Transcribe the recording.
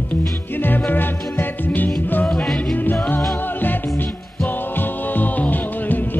You never have to let me go, and you know, let's fall in